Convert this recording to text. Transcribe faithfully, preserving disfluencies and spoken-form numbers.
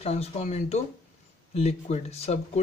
Transform into liquid, subcooled.